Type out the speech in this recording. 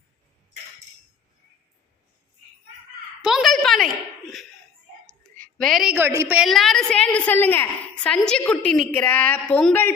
பொங்கல் பானை. Very good. இப்போ எல்லாரும் சேர்ந்து சொல்லுங்க. சஞ்சு குட்டி நிற்கிற பொங்கல்.